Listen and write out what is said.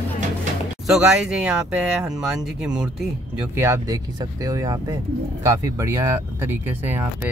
So guys ये यहाँ पे है हनुमान जी की मूर्ति, जो कि आप देख ही सकते हो। यहाँ पे काफ़ी बढ़िया तरीके से यहाँ पे।